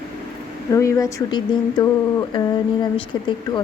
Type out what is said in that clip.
রবিবার ছুটির দিন তো নিরামিষ খেতে একটু।